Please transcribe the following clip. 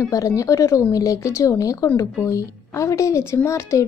പറഞ്ഞ് ഒരു റൂമിലേക്ക് ജോണിയെ കൊണ്ടുപോയി. അവിടെ വെച്ച് മാർത്തയുടെ